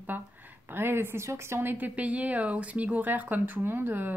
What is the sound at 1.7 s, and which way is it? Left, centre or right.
Speech, right.